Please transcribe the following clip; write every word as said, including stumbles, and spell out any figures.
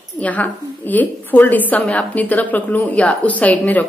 यहाँ ये फोल्ड हिस्सा मैं अपनी तरफ रख लूं या उस साइड में रख।